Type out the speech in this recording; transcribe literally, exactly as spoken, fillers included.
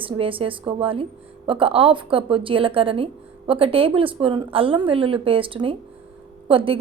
వేసేసుకోవాలి. ఒక half cup జీలకర్రని, ఒక టేబుల్ స్పూన్ అల్లం వెల్లుల్లి పేస్ట్ని కొద్దిగా.